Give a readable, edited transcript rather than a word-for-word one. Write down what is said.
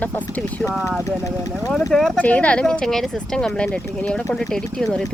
First Vishu. ചെയ്താലും ഈ ചങ്ങായി സിസ്റ്റം കംപ്ലൈന്റ് ആയിട്ടിരിക്കും. ഇനി എവിടെ കൊണ്ടിട്ട് എഡിറ്റ് ചെയ്യുമെന്ന് അറിയത്തില്ല.